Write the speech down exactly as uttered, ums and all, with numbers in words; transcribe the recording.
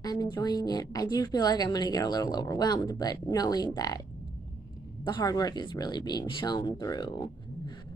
I'm enjoying it. I do feel like I'm gonna get a little overwhelmed, but knowing that the hard work is really being shown through.